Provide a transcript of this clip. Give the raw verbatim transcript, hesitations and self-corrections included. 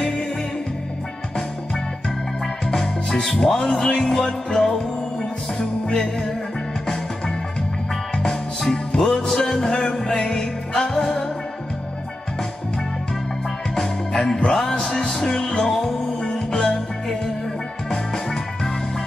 She's wondering what clothes to wear. She puts on her makeup and brushes her long blonde hair.